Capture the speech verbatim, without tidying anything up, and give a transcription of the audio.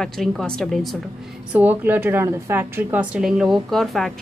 Manufacturing cost அப்படின்னு சொல்கிறோம். So work ரிலேட்டடானது factory cost இல்லைங்களா? Work R factory.